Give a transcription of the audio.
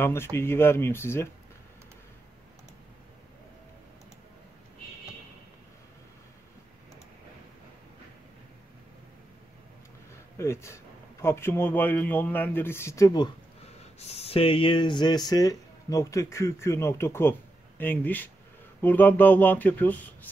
Yanlış bilgi vermeyeyim size. Evet. PUBG Mobile'ın yönlendirdiği site bu. syzs.qq.com English. Buradan download yapıyoruz.